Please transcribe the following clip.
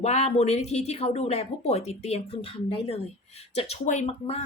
ว่ามูลนิธิที่เขาดูแลผู้ป่วยติดเตียงคุณทำได้เลย จะช่วยมากๆ